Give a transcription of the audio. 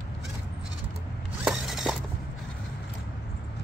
(no speech)